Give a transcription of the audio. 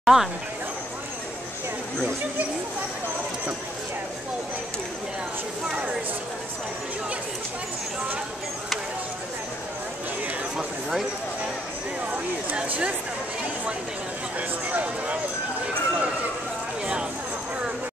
On. Really? Come. Flipping great. Just one thing. Yeah.